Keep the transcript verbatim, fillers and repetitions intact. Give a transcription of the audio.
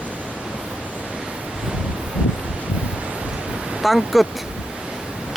땅끝.